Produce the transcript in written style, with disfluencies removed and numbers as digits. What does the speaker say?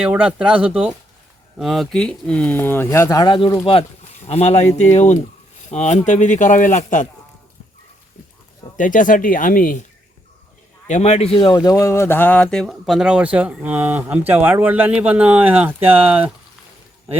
एवढा त्रास होतो की ह्या झाडाझुडपात आम्हाला इथे येऊन अंत्यविधी करावे लागतात. त्याच्यासाठी आम्ही MIDC जवळजवळ 10 ते 15 वर्ष आमच्या वाडवडिलांनी पण त्या.